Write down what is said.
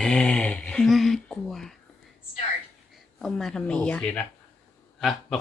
น่ากลัว เอามาทำไม โอย เคนะ อ่ะมา